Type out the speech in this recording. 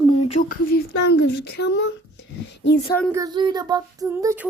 Çok hafiften gözüküyor ama insan gözüyle baktığında çok.